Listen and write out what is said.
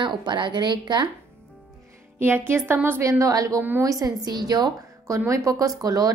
O para greca. Y aquí estamos viendo algo muy sencillo, con muy pocos colores.